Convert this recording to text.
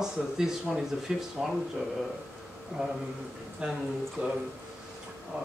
This one is the fifth one, and.